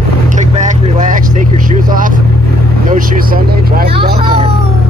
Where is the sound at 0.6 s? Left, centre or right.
Centre.